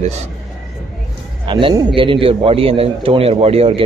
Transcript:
This. And then get into your body and then tone your body or get.